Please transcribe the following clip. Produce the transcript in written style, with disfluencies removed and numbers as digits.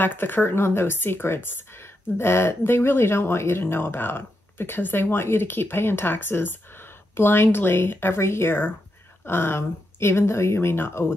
Back the curtain on those secrets that they really don't want you to know about, because they want you to keep paying taxes blindly every year, even though you may not owe.